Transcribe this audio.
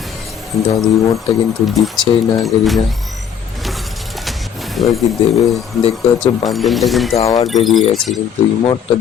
কিন্তু আমাদের ইমোটটা কিন্তু দিচ্ছেই না গারেনা। এবার কি দেবে? দেখতে পাচ্ছ বান্ডেলটা কিন্তু আবার বেরিয়ে গেছে, কিন্তু ইমোটটা।